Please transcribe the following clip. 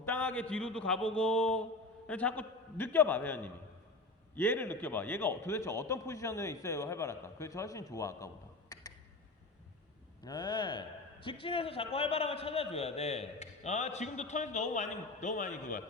적당하게 뒤로도 가보고 자꾸 느껴봐, 회원님이. 얘를 느껴봐. 얘가 도대체 어떤 포지션에 있어요 활발할까? 그게 훨씬 좋아 아까보다. 네. 직진해서 자꾸 활발함을 찾아줘야 돼. 아, 지금도 턴에서 너무 많이, 너무 많이 그거야.